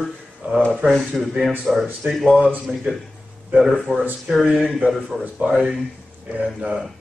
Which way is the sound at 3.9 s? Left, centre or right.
Left.